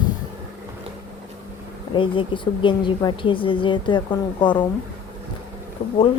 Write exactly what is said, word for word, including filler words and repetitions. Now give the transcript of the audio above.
আর এই যে কিছু গেঞ্জি পাঠিয়েছে, যেহেতু এখন গরম, তো বললাম।